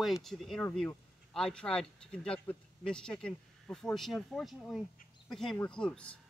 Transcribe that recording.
Way to the interview I tried to conduct with Miss Chicken before she unfortunately became recluse.